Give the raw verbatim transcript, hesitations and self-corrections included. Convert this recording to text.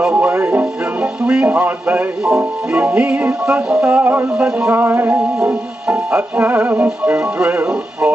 Away to Sweetheart Bay, beneath the stars that shine, a chance to drift.